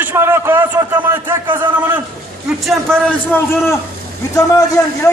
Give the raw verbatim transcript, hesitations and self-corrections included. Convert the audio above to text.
Çatışma ve kaos ortamının tek kazanımının ırkçı emperyalizm olduğunu mütemadiyen dile.